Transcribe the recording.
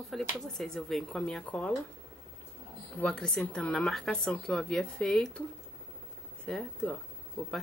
Eu falei pra vocês, eu venho com a minha cola, vou acrescentando na marcação que eu havia feito, certo? Ó, vou